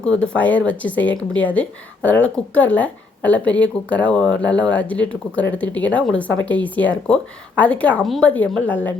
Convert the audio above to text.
வந்து ஃபயர் வச்சு செய்ய முடியாது. அதனால் குக்கரில் நல்ல பெரிய குக்கராக நல்ல ஒரு 5 லிட்டர் குக்கர் எடுத்துக்கிட்டிங்கன்னா உங்களுக்கு சமைக்க ஈஸியாக இருக்கும். அதுக்கு 50 ml நல்லெண்ணெய்.